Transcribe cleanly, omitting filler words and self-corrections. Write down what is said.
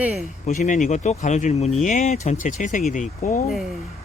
보시면 이것도 가로줄 무늬에 전체 채색이 돼 있고. 네.